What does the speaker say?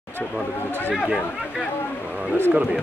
By the visitors again. Oh, there's got to be a